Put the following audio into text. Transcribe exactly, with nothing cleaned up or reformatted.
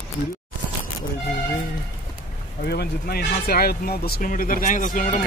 अभी अपन जितना यहाँ से आए उतना दस किलोमीटर इधर जाएंगे, दस किलोमीटर।